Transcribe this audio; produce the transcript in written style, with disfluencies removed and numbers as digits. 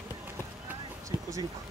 5-5.